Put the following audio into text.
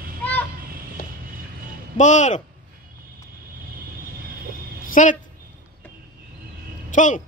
Baro. Saret. Chong.